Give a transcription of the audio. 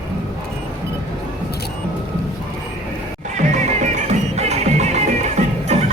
(no speech)